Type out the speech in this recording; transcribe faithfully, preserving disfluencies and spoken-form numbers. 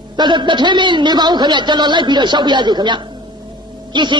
ဒါဆိုတထေးမင်းနေပါဦးခင်ဗျကျွန်တော်လိုက်ပြီးတော့လျှောက်ပြရစီခင်ဗျ။ ပစ္စည်း